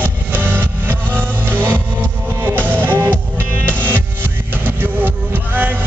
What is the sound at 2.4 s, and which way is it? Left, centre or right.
Music, right.